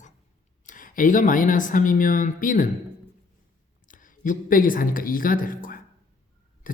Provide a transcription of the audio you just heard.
A가 마이너스 3이면 B는 6 빼기 4니까 2가 될 거야.